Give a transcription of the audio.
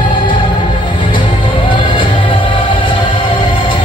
(no speech)